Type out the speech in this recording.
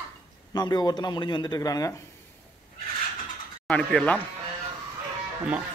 நான் அப்படியே ஒவ்வொருத்தனா முடிஞ்சு வந்துட்டு இருக்கிறானுங்க. அனுப்பிடலாம். ஆமாம்.